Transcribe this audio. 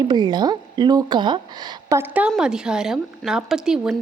பைபிளில் லூக்கா 10ஆம் அதிகாரம் 41.